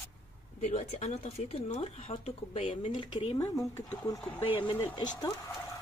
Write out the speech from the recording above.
دلوقتي أنا طفيت النار، هحط كوباية من الكريمة، ممكن تكون كوباية من القشطه.